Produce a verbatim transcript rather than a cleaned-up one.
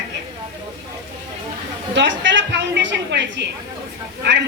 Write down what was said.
দশতলা ফাউন্ডেশন করেছে আর।